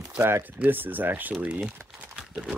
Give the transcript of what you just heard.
In fact, this is actually the